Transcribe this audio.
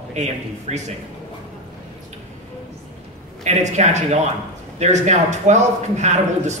AMD FreeSync. And it's catching on. There's now 12 compatible displays.